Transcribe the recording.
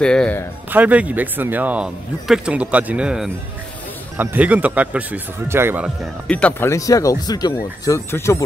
800이 max면 600 정도까지는 한 100은 더 깎을 수 있어. 솔직하게 말할게. 일단 발렌시아가 없을 경우 저 숍으로.